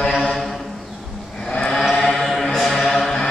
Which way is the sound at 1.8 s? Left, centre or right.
Centre.